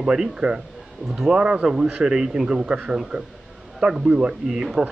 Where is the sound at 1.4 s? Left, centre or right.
Right.